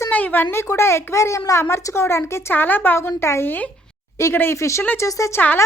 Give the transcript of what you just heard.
ఇవన్నీ కూడా ఎక్వేరియంలో అమర్చుకోవడానికి చాలా బాగుంటాయి. ఇక్కడ ఈ ఫిష్లు చూస్తే చాలా